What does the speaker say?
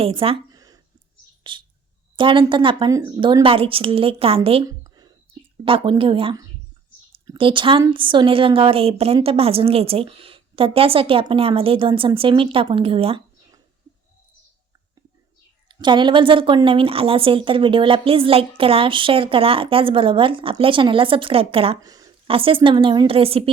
द्यायचा. त्यानंतर आपण 2 बारीक चिरलेले कांदे टाकून घेऊया. ते छान सोनेरी रंगावर येईपर्यंत भाजून घ्यायचे. तर त्यासाठी आपण यामध्ये 2 चमचे मीठ टाकून घेऊया. चॅनलवर जर कोण नवीन आला असेल तर व्हिडिओला प्लीज लाईक करा, शेअर करा, त्याचबरोबर आपल्या चॅनलला सबस्क्राईब करा. असेच नवनवीन रेसिपी.